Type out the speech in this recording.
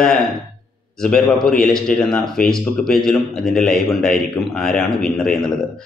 Zubair Bapu real estate എന്ന Facebook പേജിലും അതിന്റെ ലൈവ് ഉണ്ടായിരിക്കും, ആരാണ് വിന്നർ എന്നുള്ളത്.